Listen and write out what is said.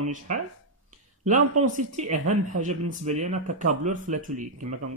شحال. L'intensité اهم حاجة بالنسبة لي أنا ك câbleur في l'atelier كما.